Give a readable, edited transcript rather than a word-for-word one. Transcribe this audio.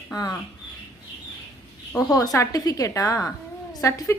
ఓహో, సర్టిఫికేటా? సర్టిఫికేట్.